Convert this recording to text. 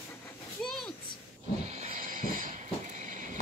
What?